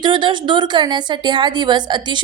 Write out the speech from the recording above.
पितृदोष दूर करण्यासाठी हा दिवस अतिशय.